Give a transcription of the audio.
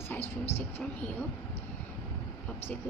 Ice cream stick from here. Popsicle.